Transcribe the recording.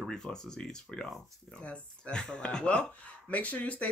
Reflux disease for y'all. You know. That's a lot. Well, make sure you stay